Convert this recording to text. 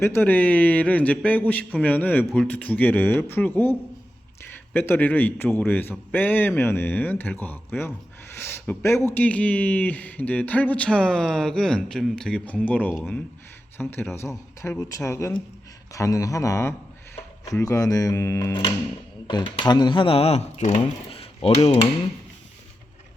배터리를 이제 빼고 싶으면은 볼트 두 개를 풀고 배터리를 이쪽으로 해서 빼면은 될 것 같고요. 빼고 끼기 이제 탈부착은 좀 되게 번거로운 상태라서 탈부착은 가능하나 불가능, 그러니까 가능하나 좀 어려운.